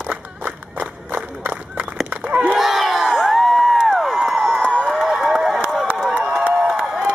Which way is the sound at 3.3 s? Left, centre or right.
Centre.